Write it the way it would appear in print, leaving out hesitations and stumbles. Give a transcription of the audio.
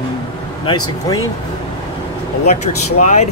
Nice and clean. Electric slide.